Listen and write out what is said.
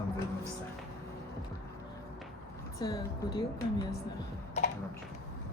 Там видно все. Це курілка місна. Коротше.